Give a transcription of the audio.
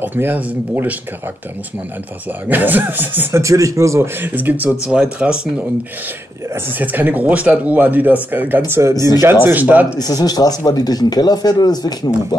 Auch mehr symbolischen Charakter, muss man einfach sagen. Also es ist natürlich nur so, es gibt so zwei Trassen und es ist jetzt keine Großstadt-U-Bahn, die die ganze Stadt. Ist das eine Straßenbahn, die durch den Keller fährt, oder ist es wirklich eine U-Bahn?